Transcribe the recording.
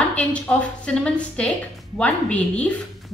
1 inch of cinnamon stick, 1 bay leaf,